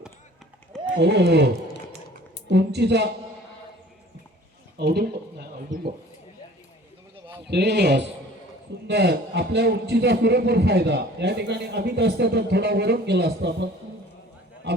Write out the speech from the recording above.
हो हो उंचीचा औदुंब नाही, औदुंब श्रेयस सुंदर. आपल्या उंचीचा पुरेपूर फायदा या ठिकाणी. अमित असता तर थोडा वरून गेला असता, पण.